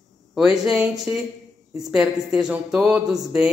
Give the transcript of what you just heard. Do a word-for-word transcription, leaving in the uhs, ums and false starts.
Oi, gente! Espero que estejam todos bem.